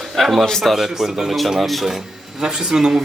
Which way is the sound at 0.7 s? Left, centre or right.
Centre.